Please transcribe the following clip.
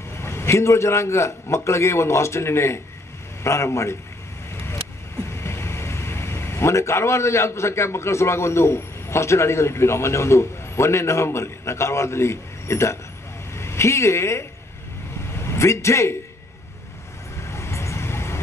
ಹಿಂದುಳಿದ ಜನಾಂಗ ಮಕ್ಕಳಿಗೆ ಒಂದು ಹಾಸ್ಟೆಲ್ನೇ ಪ್ರಾರಂಭ ಮಾಡಿದ್ವಿ. ಮೊನ್ನೆ ಕಾರವಾರದಲ್ಲಿ ಅಲ್ಪಸಂಖ್ಯಾತ ಮಕ್ಕಳ ಸಲುವಾಗಿ ಒಂದು ಹಾಸ್ಟೆಲ್ ಅಡಿಗಲ್ಲಿ ಇಟ್ವಿ ನಾವು ಮೊನ್ನೆ ಒಂದು 1 ನವೆಂಬರ್ಗೆ ನಾನು ಕಾರವಾರದಲ್ಲಿ ಇದ್ದಾಗ. ಹೀಗೆ ವಿದ್ಯೆ.